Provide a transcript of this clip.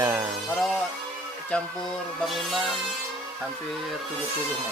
Kalau campur bangunan hampir 70, Mas.